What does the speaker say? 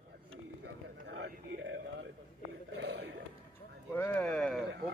اوئے۔